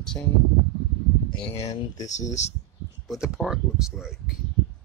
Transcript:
And this is what the park looks like.